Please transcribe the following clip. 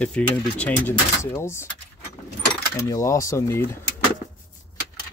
If you're going to be changing the seals. And you'll also need